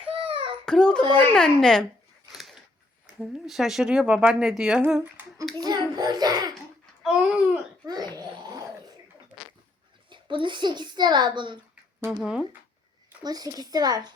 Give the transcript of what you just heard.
Kırıldı mı anneannem? Şaşırıyor babaanne diyor. Bunun 8'i var bunun. Hı hı. Bunun 8'i var.